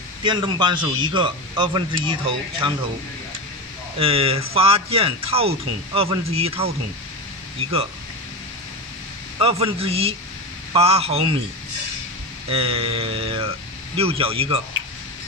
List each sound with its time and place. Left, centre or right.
0.2 s speech: centre
4.0 s speech: centre
9.4 s a man's voice: centre
12.4 s speech: centre